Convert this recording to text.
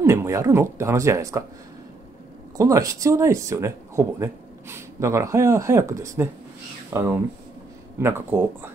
年もやるのって話じゃないですか。こんなの必要ないですよね、ほぼね。だから早くですね、なんかこう、